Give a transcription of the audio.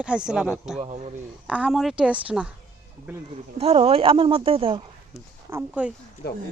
খাইছিলাম একটা, আহামরি টেস্ট না। ধরো ওই আমের মধ্যেই দাও, আম কই?